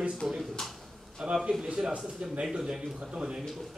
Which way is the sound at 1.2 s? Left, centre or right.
Centre.